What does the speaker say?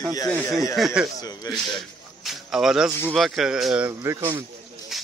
Ja, so very bad. Aber das ist Boubacar, willkommen.